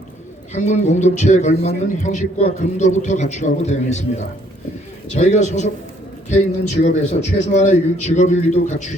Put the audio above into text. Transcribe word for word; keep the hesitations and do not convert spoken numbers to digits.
학문 공동체에 걸맞는 형식과 금도부터 갖추라고 대응했습니다. 자기가 소속해 있는 직업에서 최소한의 직업윤리도 갖추지.